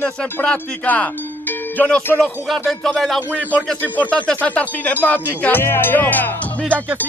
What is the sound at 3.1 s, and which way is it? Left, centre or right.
Music, centre.